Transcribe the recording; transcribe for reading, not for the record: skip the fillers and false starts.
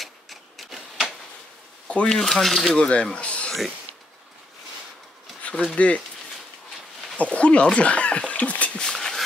こういう感じでございます。はい。それで、あ、ここにあるじゃない。